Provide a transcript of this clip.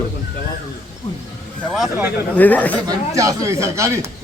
మంచి ఆసనం వేశారు కానీ.